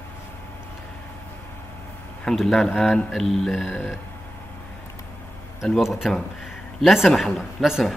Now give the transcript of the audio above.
الحمد لله الآن الوضع تمام. لا سمح الله، لا سمح.